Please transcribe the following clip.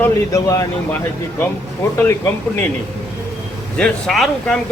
Totally દવાની માહિતી, totally કંપનીની જે સારું કામ.